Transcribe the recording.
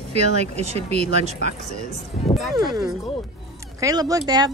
Feel like it should be lunch boxes. Backpack is gold. Caleb, look, they have